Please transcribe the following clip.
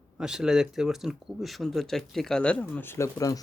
আসলে দেখতে পাচ্ছেন খুবই সুন্দর চারটি কালার। আসলে পুরান।